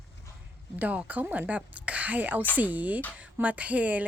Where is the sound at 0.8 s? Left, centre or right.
Right.